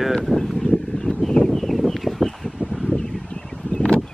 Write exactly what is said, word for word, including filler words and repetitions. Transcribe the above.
Yeah.